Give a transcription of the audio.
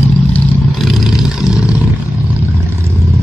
(no speech)